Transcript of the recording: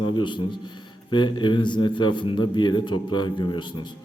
Alıyorsunuz ve evinizin etrafında bir yere toprağa gömüyorsunuz.